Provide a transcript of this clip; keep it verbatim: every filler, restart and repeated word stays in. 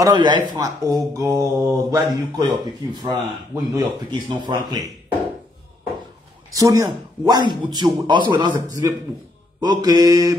Oh, you are Frank. Oh God, why do you call your pikin Frank when you know your pikin is not Franklin? Sonia, why would you also when I was people? Okay.